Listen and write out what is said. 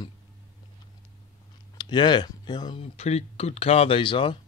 Yeah, you know, pretty good car these are.